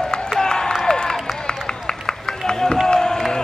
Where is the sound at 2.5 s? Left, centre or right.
Left.